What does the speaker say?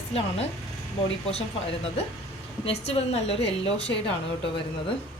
ാണ് body portion വരുന്നത്. Next വരുന്നത് നല്ലൊരു യെല്ലോ ഷെയ്ഡാണ് കേട്ടോ വരുന്നത്.